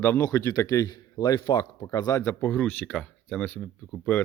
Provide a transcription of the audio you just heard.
Давно хотів такий лайфхак показати за погрузчика. Це ми собі купили.